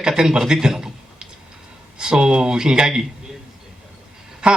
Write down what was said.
ಕಥೆನ ಬರೆದಿದ್ದೆ ನಾನು. ಸೊ ಹೀಗಾಗಿ.